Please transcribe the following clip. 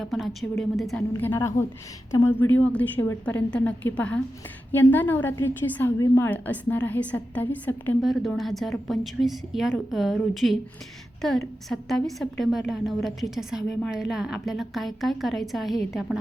आपण आजच्या व्हिडिओमध्ये जाणून घेणार आहोत. त्यामुळे व्हिडिओ अगदी शेवटपर्यंत नक्की पहा. यंदा नवरात्रीची सहावी माळ असणार आहे 27 सप्टेंबर 2025 या रोजी. तर 27 सप्टेंबरला नवरात्रीच्या सहाव्या माळेला आपल्याला काय काय करायचं आहे ते आपण.